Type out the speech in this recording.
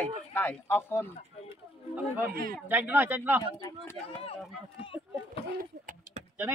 ដៃអរគុណ អរគុណ ចេញទៅចេញទៅ។